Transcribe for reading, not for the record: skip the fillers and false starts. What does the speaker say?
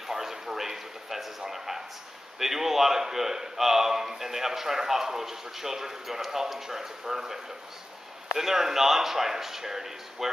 Cars and parades with the fezzes on their hats. They do a lot of good, and they have a Shriner Hospital, which is for children who don't have health insurance and burn victims. Then there are non-Shriners charities, where